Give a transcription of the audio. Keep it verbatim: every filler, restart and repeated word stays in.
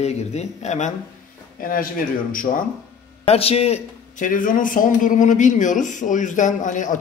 Girdi. Hemen enerji veriyorum şu an. Gerçi televizyonun son durumunu bilmiyoruz. O yüzden hani.